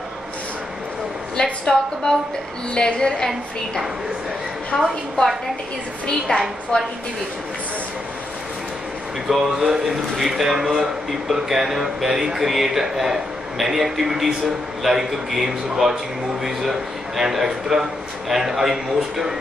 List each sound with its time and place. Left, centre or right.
1.3 s a woman's voice: centre
4.7 s a woman's voice: centre
6.0 s a woman's voice: centre
6.7 s a woman's voice: left
9.6 s speech: centre
17.2 s speech: centre